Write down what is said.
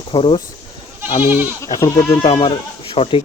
খরচ আমি এখন পর্যন্ত আমার সঠিক।